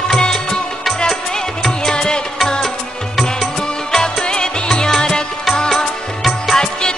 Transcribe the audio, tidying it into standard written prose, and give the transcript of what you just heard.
तैनू रब दियां रखां, तैनू रब दियां रखां। अज।